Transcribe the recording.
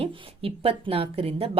24ರಿಂದ.